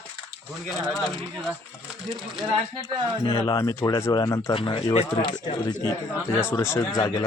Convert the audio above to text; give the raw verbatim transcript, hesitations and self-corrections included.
आणि याला आम्ही थोड्याच वेळानंतर व्यवस्थित रीती त्याच्या सुरक्षित जागेला.